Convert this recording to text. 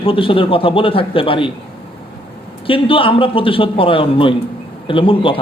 প্রতিশোধের কথা বলে থাকতে পারি, কিন্তু আমরা প্রতিশোধ পরায়ণ নই, এটা মূল কথা।